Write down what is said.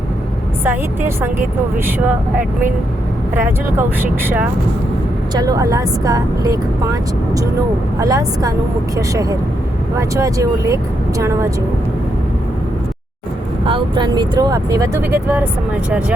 સાહિત્ય સંગીતનું વિશ્વ, એડમિન રાજુલ કૌશિક શાહ. ચાલો અલાસ્કા, લેખ 5, જુનો, અલાસ્કાનું મુખ્ય શહેર. વાંચવા જેવો લેખ, જાણવા જેવો. આ ઉપરાંત મિત્રો, આપને વધુ વિગતવાર સમાચાર.